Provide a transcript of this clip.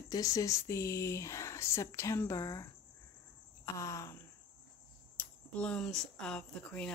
This is the September blooms of the Korina